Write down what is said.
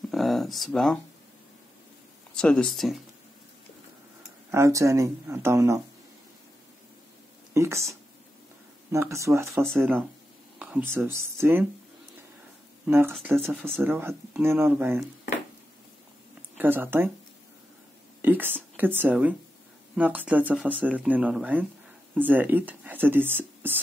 7 69. عاوتاني عطاونا x ناقص 1.65 ناقص 3.42 كتعطي x كتساوي ناقص 3.42 زائد حتى دي.